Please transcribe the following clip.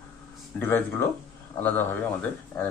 ডিভাইসগুলো আলাদাভাবে আমাদের।